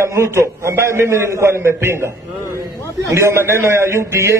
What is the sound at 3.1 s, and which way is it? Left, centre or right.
A man's voice, right.